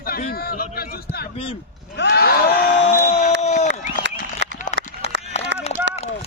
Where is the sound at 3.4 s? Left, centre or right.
Left.